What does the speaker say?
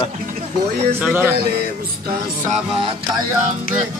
Poyezd gəlib stansiyağa tayandı.